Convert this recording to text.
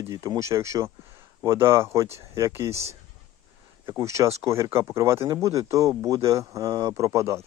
Тому що якщо вода хоч якусь частку огірка покривати не буде, то буде пропадати.